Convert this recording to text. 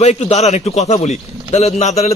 ভাই একটু দাঁড়ান, একটু কথা বলি। তাহলে না দাঁড়ালে।